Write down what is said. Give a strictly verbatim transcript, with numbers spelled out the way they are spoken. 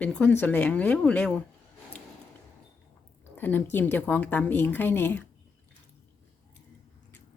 เป็นคนแสลงเร็วเร็ว ถ้าน้ำจิ้มเจ้าของตำเองไข่แน่